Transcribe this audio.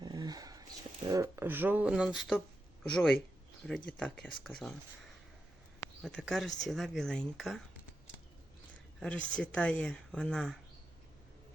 Non-stop Joy. Вроді так я сказала. Отака розцвіла біленька. Розцвітає вона.